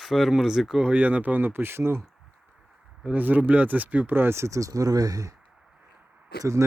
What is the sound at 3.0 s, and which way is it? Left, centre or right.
Speech, right.